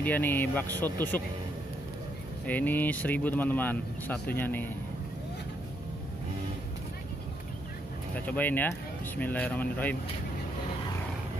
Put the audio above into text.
Dia nih bakso tusuk. Ini 1000 teman-teman satunya nih. Kita cobain ya. Bismillahirrahmanirrahim.